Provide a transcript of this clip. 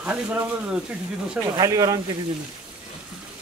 खाली गराउन चिठी दिनुहोस् है। खाली गराउनु चिठी दिनुहोस्।